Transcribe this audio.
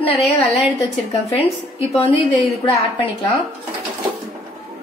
நிறைய வெல்லம் எடுத்து வச்சிருக்கேன் ஃப்ரெண்ட்ஸ். இப்போ வந்து இது கூட ஆட் பண்ணிக்கலாம்.